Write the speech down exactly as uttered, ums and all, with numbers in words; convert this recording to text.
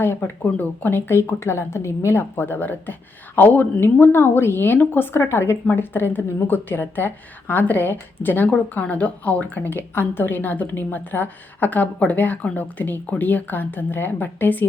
ಪಡ್ಕೊಂಡು ಕೊನೆ ಕೈ ಕೊಟ್ಲಲ್ಲ ಅಂತ ನಿಮ್ಮ ಮೇಲೆ ಅಪವಾದ ಬರುತ್ತೆ. ಅವ್ರು ನಿಮ್ಮನ್ನು ಅವ್ರು ಏನಕ್ಕೋಸ್ಕರ ಟಾರ್ಗೆಟ್ ಮಾಡಿರ್ತಾರೆ ಅಂತ ನಿಮಗೆ ಗೊತ್ತಿರುತ್ತೆ, ಆದರೆ ಜನಗಳು ಕಾಣೋದು ಅವ್ರ ಕಣ್ಣಿಗೆ. ಅಂಥವ್ರು ಏನಾದರೂ ನಿಮ್ಮ ಹತ್ರ ಅಕ್ಕ ಒಡವೆ ಹಾಕೊಂಡು ಹೋಗ್ತೀನಿ ಕೊಡಿ ಅಕ್ಕ ಅಂತಂದರೆ, ಬಟ್ಟೆ ಸೀರೆ.